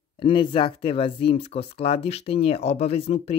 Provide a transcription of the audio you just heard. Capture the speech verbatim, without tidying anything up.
Ne zahteva zimsko skladištenje, obaveznu